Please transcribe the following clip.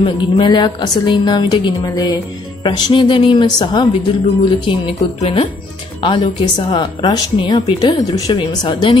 ගිනි මැලයක් අසල ඉන්නා විට ගිනි මැලයේ රශ්මිය දැනීම සහ විදුලි බුබුලකින් නිකුත් වෙන ආලෝකය සහ රශ්මිය අපිට දෘශ්‍ය වීම සහ දැනීම.